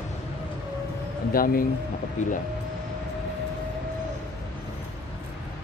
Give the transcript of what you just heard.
Ang daming nakapila.